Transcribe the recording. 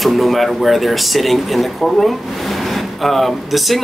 From no matter where they're sitting in the courtroom. The signal.